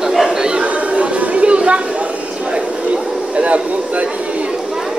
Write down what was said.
Aqui era bom tá de.